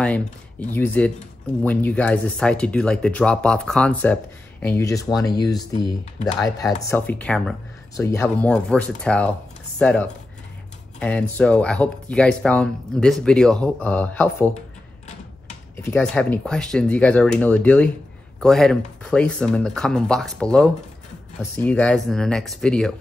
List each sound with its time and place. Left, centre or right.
0.0 s speech: centre
15.8 s speech: centre